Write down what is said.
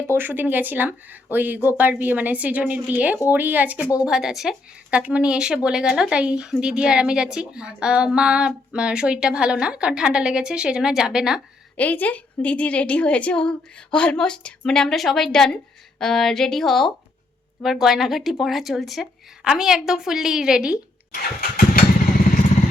পরশু দিন গেছিলাম ওই গোপার বিয়ে, মানে সৃজনীর বিয়ে, ওরই আজকে বউ ভাত আছে। কাকিমণি এসে বলে গেল, তাই দিদি আর আমি যাচ্ছি। মা শরীরটা ভালো না, কারণ ঠান্ডা লেগেছে, সেই জন্য যাবে না। এই যে দিদি রেডি হয়েছে, ও অলমোস্ট মানে আমরা সবাই ডান, রেডি হও। এবার গয়নাগাটি পরা চলছে, আমি একদম ফুললি রেডি।